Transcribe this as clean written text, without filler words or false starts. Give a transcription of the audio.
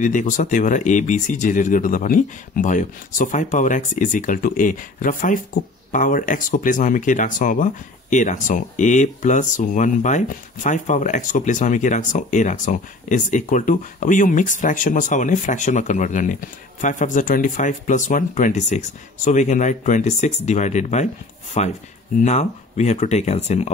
दिएको छ, त्यही भएर एबिसी जे गर्दा पनि भयो। So 5 power x is equal to a र 5 को पावर x को प्लेसमा हामी के राख्छौँ? अब a राख्छौँ। A plus 1 by 5 power x को प्लेसमा हामी के राख्छौँ? A राख्छौँ, is equal to, अब यो मिक्स फ्र्याक्सनमा छ भने फ्र्याक्सनमा कन्भर्ट गर्ने। 5 5 25 plus 1 26. So we can write 26 divided by 5. Now we have to take LCM.